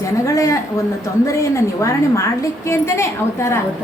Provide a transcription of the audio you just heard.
ಜನಗಳ ಒಂದು ತೊಂದರೆಯನ್ನು ನಿವಾರಣೆ ಮಾಡಲಿಕ್ಕೆ ಅಂತಲೇ ಅವತಾರ.